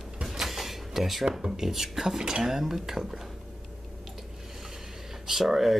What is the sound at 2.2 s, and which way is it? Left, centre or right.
Speech, right.